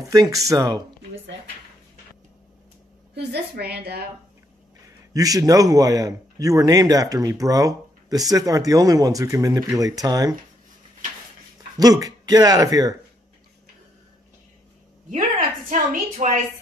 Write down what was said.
Think so. He was there. Who's this rando? You should know who I am. You were named after me, bro. The Sith aren't the only ones who can manipulate time. Luke, get out of here. You don't have to tell me twice.